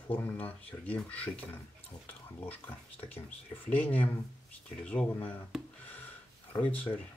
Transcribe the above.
Оформлена Сергеем Шикиным. Вот обложка с таким срифлением, стилизованная, рыцарь.